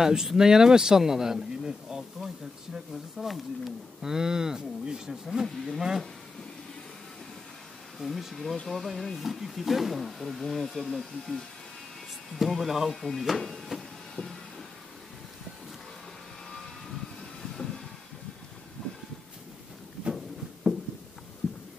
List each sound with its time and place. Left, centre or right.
0.0 s speech: centre
8.0 s speech: centre
13.2 s a sound: centre
17.4 s train: centre
18.8 s train: left